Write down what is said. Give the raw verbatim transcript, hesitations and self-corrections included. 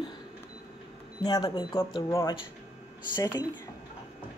Now that we've got the right setting.